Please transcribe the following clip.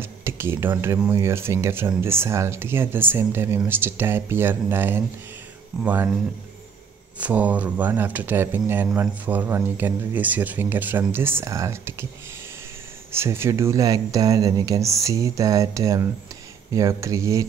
Alt key. Don't remove your finger from this Alt key. At the same time, you must type here 9141. After typing 9141, you can release your finger from this Alt key. So if you do like that, then you can see that we have created.